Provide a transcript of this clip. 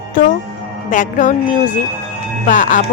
তো background music বা।